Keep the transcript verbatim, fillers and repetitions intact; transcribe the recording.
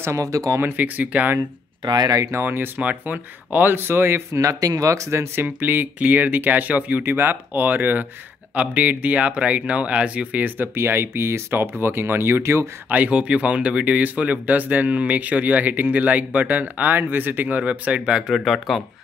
Some of the common fix you can try right now on your smartphone. Also, if nothing works, then simply clear the cache of YouTube app or uh, update the app right now as you face the P I P stopped working on YouTube. I hope you found the video useful. If does, then make sure you are hitting the like button and visiting our website backdroid dot com.